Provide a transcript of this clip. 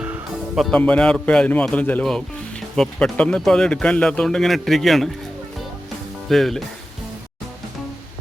19,000 റുപ്യ അതിന് മാത്രം ചിലവാകും. അപ്പോൾ പെട്ടെന്ന് ഇപ്പോൾ അത് എടുക്കാനില്ലാത്തതുകൊണ്ട് ഇങ്ങനെ ഇട്ടിരിക്കുകയാണ്. ഇതിൽ.